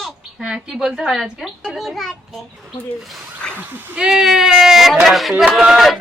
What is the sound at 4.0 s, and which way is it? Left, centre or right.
A woman's voice, centre.